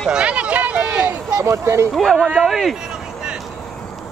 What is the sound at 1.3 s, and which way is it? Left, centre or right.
Speech, right.